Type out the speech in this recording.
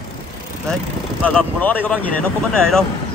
Đấy, và gầm của nó đây các bác nhìn này, nó có vấn đề đâu.